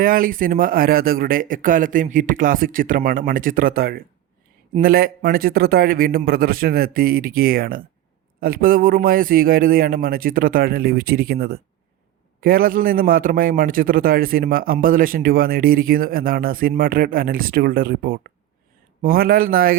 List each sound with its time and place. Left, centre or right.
0.0 s a man's voice: right